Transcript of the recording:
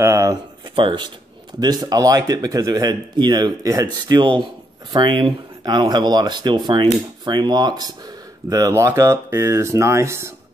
First. This, I liked it because it had, you know, it had steel frame. I don't have a lot of steel frame locks. The lockup is nice.